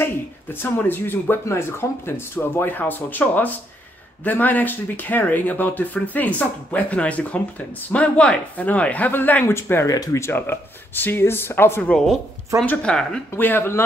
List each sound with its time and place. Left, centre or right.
0.0 s speech: left
9.8 s speech: left
10.1 s speech: left
11.8 s speech: centre
13.4 s speech: left